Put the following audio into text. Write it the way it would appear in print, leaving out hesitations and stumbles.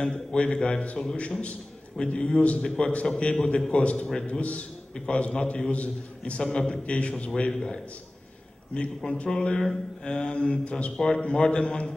And waveguide solutions. We use the coaxial cable, the cost reduced because not used in some applications waveguides. Microcontroller and transport more than one.